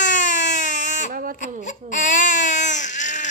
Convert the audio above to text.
বাবা, থামো থামো।